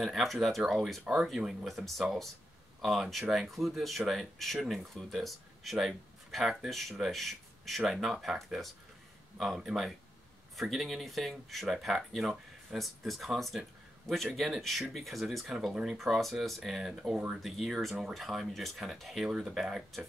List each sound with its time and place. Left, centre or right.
0.0 s speech: centre